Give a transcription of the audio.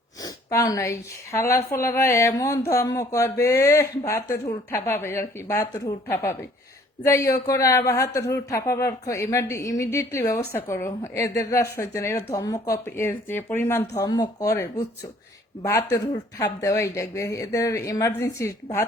পাও নাই। শালার ফলারা এমন ধর্ম করবে, ভাতের হুর ঠাপাবে আর কি, ভাতের হুর ঠাপাবে। যাই হোক, ওরা ভাতের হুর ঠাপাবার ইমিডিয়েটলি ব্যবস্থা করো। এদের আর সহ্য নেই। এরা ধর্ম এর যে পরিমাণ ধর্ম করে বুঝছো, ভাতের হুর ঠাপ দেওয়াই লাগবে এদের। এমার্জেন্সি ভাত।